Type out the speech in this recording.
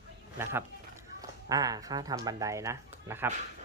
นะครับ ค่าทำบันไดนะครับ